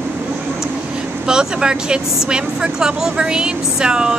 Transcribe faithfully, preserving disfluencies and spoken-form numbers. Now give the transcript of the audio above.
Both of our kids swim for Club Wolverine, so